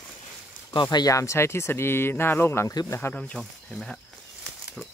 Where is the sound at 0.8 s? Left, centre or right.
Left.